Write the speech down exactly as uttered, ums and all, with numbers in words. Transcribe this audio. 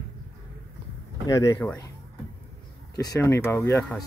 यह देख भाई, किससे नहीं पाओगे यह खासियत।